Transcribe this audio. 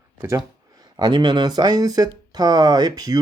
그죠? 아니면은 사인 세타의 비율.